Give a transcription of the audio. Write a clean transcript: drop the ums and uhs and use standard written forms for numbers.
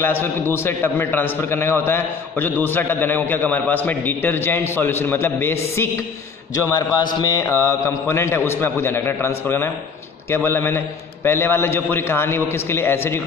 Glassware को दूसरे tub में ट्रांसफर करने का होता है, और जो दूसरा टब देना है वो क्या हमारे पास में डिटर्जेंट सॉल्यूशन, मतलब बेसिक जो हमारे पास में कंपोनेंट है उसमें आपको ध्यान रखना, ट्रांसफर करना है। क्या बोला मैंने, पहले वाला जो पूरी कहानी वो किसके लिए, एसिडिक।